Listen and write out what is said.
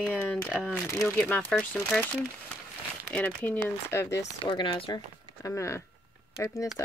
And you'll get my first impression and opinions of this organizer. I'm going to open this